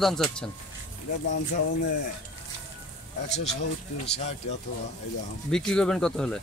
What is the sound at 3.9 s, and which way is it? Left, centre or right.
Speech, left.